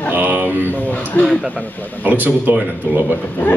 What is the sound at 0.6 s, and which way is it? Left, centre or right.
Speech, left.